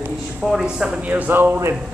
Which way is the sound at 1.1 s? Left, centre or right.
Right.